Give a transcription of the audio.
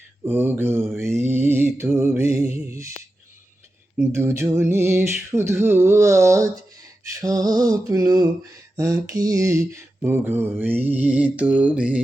ওগো এই তো বেশ। দুজনে শুধু আজ স্বপ্ন আঁকি, ওগো এই তো বেশ।